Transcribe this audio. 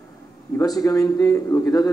Y básicamente lo que trata